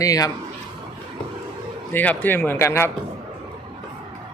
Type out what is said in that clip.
นี่ครับ นี่ครับที่ไม่เหมือนกันครับ